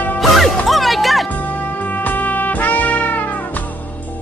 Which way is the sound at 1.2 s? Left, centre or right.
Left.